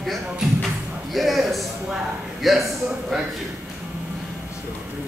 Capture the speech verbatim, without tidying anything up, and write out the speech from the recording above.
Yeah. Yes. Yes, thank you.